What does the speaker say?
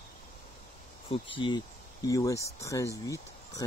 Faut qu'il y ait iOS 13.8,